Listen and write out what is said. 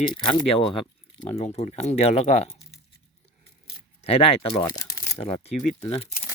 ครั้งเดียวครับ มันลงทุนครั้งเดียวแล้วก็ ใช้ได้ตลอดตลอดชีวิตนะ